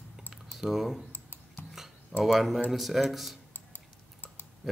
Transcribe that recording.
So 1 minus x.